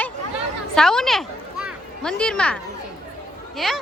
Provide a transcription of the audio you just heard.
સાવું ને મંદિરમાં? હે?